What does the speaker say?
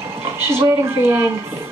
She's waiting for Yang.